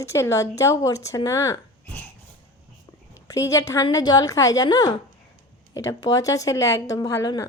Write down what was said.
লজ্জাও করছে না। ফ্রিজে ঠান্ডা জল খায় জানো? এটা পচা ছেলে, একদম ভালো না।